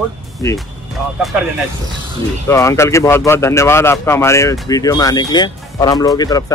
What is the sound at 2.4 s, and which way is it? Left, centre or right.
Speech, centre.